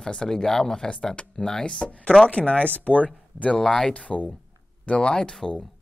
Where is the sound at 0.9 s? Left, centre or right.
Left.